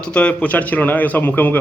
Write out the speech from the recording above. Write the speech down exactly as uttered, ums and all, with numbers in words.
তো প্রচার ছিল না, এসব মুখে মুখে।